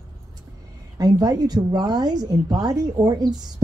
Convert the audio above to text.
I invite you to rise in body or in spirit.